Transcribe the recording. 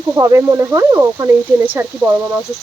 হবে মনে হয়, ওখানে ইট এনেছে আর কি, বড় মামা অসুস্থ।